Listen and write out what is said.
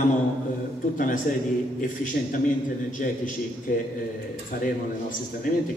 Tutta una serie di efficientamenti energetici che faremo nei nostri stabilimenti.